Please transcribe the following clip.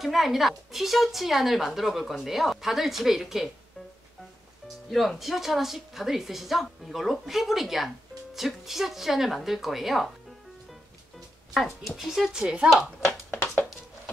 김라입니다. 티셔츠 yarn을 만들어 볼 건데요. 다들 집에 이렇게 이런 티셔츠 하나씩 다들 있으시죠? 이걸로 fabric yarn, 즉 티셔츠 yarn을 만들 거예요. 이 티셔츠에서